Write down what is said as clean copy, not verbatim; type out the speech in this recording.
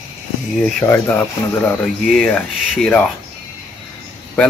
ये शायद आपको नज़र आ रहा है, ये है शीरा।